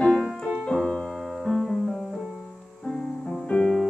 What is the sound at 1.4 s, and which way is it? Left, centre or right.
Music, centre.